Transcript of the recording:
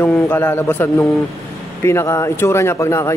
Yung kalalabasan nung pinaka itsura niya pag naka.